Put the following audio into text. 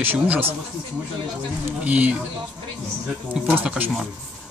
Ужас и, ну, просто кошмар.